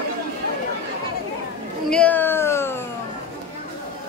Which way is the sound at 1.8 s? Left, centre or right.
Centre.